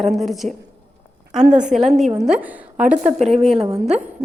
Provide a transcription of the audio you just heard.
இறந்துருச்சு. அந்த சிலந்தி வந்து அடுத்த பிறவியில் வந்து.